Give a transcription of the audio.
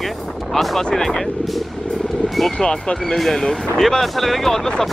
आसपास ही रहेंगे, hope so आसपास ही मिल जाए लोग। ये बात अच्छा लग रहा है कि ऑलमोस्ट सब।